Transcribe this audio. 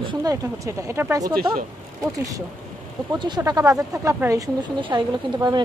সুন্দর। এটা হচ্ছে এটার প্রাইস কত? 2500। তো 2500 টাকা বাজেট থাকলে আপনারা এই সুন্দর সুন্দর শাড়িগুলো কিনতে পারবেন।